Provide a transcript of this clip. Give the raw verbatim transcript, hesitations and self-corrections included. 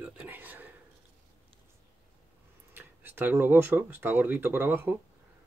Lo tenéis. Está globoso, está gordito por abajo.